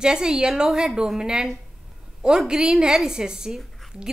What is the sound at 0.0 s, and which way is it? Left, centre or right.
A woman's voice, centre.